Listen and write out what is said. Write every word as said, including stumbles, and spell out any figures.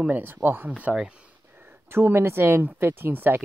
Minutes. Well, I'm sorry. Two minutes and fifteen seconds.